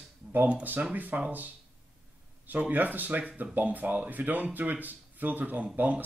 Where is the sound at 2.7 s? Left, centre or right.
Right.